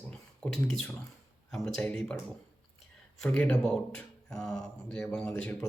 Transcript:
কঠিন কিছু না, আমরা চাইলেই পারবো। ফরগেট অ্যাবাউট যে বাংলাদেশের।